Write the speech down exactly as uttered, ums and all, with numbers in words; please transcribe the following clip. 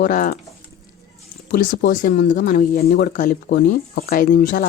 కూర పులుసు పోసే ముందుగా మనం ఇవన్నీ కూడా కలుపుకొని ఒక ఐదు నిమిషాలు.